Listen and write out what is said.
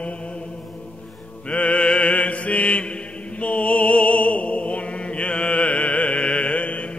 Μεσημών.